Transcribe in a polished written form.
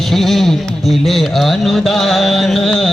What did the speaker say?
दिले अनुदान.